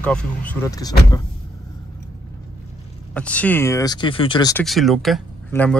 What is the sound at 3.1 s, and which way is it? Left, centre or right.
Speech, centre.